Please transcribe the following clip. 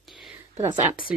But that's absolutely